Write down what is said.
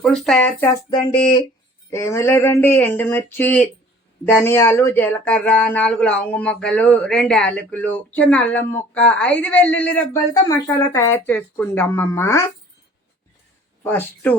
పులుసు తయారు చేస్తుందండి. ఏమీ లేదండి, ఎండుమిర్చి, ధనియాలు, జీలకర్ర, 4 లవంగ మొగ్గలు, 2 యాలకులు, చిన్న అల్లం ముక్క, 5 వెల్లుల్లి రెబ్బలతో మసాలా తయారు చేసుకుంది అమ్మమ్మ. ఫస్ట్.